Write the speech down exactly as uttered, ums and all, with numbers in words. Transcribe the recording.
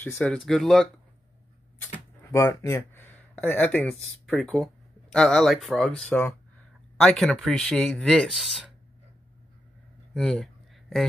She said it's good luck. But yeah, I, I think it's pretty cool. I, I like frogs, so I can appreciate this. Yeah. And